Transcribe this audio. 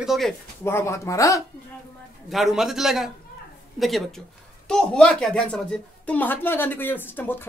दोगे वहां वहां तुम्हारा झाड़ू मारते चलेगा। देखिए बच्चों, तो हुआ क्या, ध्यान समझिए। तो महात्मा गांधी को ये सिस्टम बहुत।